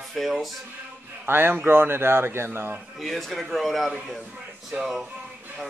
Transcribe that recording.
Fails. I am growing it out again, though. He is going to grow it out again. So, I